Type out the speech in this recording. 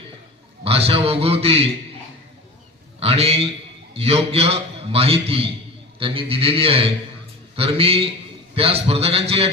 भाषा ओघवती आणि योग्य माहिती त्यांनी दिलेली आहे. तर मी त्या स्पर्धकांची या.